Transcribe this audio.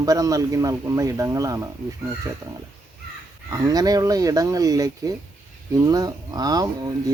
നൽകുന്ന ഇടങ്ങളാണ് വിഷ്ണു ക്ഷേത്രങ്ങൾ. അങ്ങനെയുള്ള ഇടങ്ങളിലേക്ക് ഇന്ന് ആ.